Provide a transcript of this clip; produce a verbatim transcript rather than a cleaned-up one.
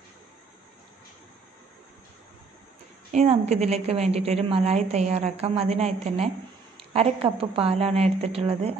ഇനി നമുക്കിതിലേക്ക് വേണ്ടിയിട്ടൊരു മലായി തയ്യാറാക്കാം. അതിനായി തന്നെ അര കപ്പ് പാലാണ് എടുത്തിട്ടുള്ളത്.